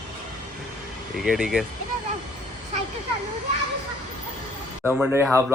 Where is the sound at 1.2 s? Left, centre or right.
Centre.